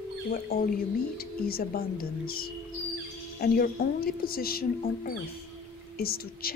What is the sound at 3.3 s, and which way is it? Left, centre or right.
Speech, left.